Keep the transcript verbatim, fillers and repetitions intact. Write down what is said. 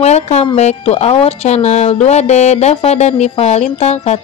Welcome back to our channel dua D Dava dan Diva Lintang.